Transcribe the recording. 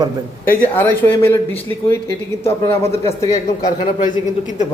পারবেন। এই যে 250 ml এর ডিশ লিকুইড, এটি কিন্তু আপনারা আমাদের কাছ থেকে একদম কারখানা প্রাইসে কিন্তু কিনতে পারবেন।